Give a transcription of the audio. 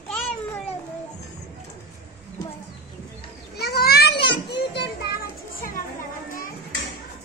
लगवा ले।